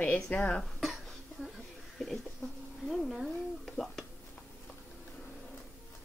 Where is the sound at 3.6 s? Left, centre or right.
Centre.